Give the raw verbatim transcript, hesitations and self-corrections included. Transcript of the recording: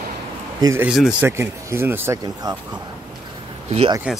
He's, he's in the second, he's in the second cop car. I can't.